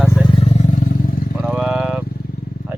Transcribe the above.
છે, પણ હવે.